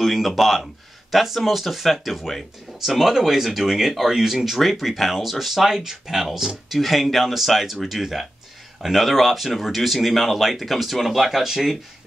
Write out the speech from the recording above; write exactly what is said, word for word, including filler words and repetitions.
The bottom. That's the most effective way. Some other ways of doing it are using drapery panels or side panels to hang down the sides to reduce that. Another option of reducing the amount of light that comes through on a blackout shade.